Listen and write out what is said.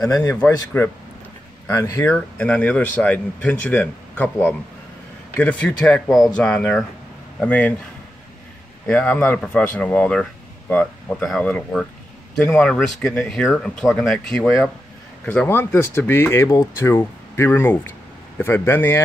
And then you vice grip on here and on the other side and pinch it in, a couple of them. Get a few tack welds on there. I mean, yeah, I'm not a professional welder, but what the hell, it'll work. Didn't want to risk getting it here and plugging that keyway up, because I want this to be able to be removed. If I bend the